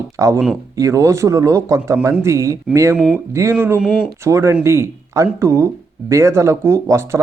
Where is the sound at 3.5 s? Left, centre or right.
Right.